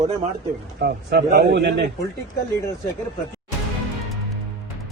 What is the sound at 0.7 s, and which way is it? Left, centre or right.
Speech, right.